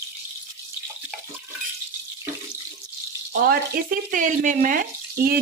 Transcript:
और इसी तेल में मैं ये